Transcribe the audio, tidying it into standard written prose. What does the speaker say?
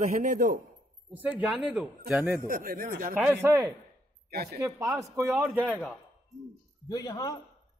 रहने दो, उसे जाने दो। जाने दो। कैसे उसके पास कोई और जाएगा जो यहाँ।